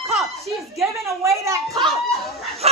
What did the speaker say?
Cup. She's giving away that cup.